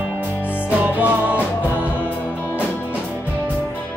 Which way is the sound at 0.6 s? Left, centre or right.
Right.